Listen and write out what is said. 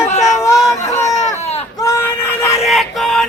कोण आला रे कोण?